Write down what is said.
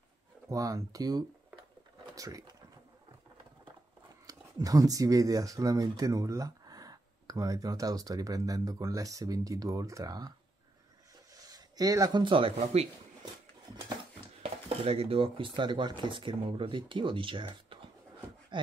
1, 2, 3. Non si vede assolutamente nulla. Come avete notato sto riprendendo con l'S22 Ultra. E la console eccola qui. Direi che devo acquistare qualche schermo protettivo di certo.